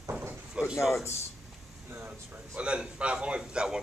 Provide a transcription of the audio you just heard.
But now it's No, it's right. And then, but I've only that one.